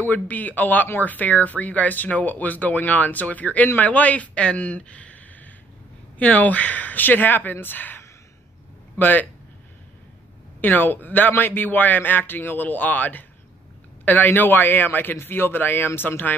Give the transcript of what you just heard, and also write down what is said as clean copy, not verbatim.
It would be a lot more fair for you guys to know what was going on. So if you're in my life and, you know, shit happens, but, you know, that might be why I'm acting a little odd. And I know I am. I can feel that I am sometimes.